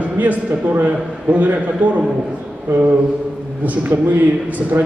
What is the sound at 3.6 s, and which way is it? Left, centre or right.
A man's voice, right.